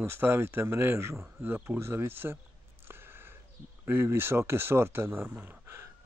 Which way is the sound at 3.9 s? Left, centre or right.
Right.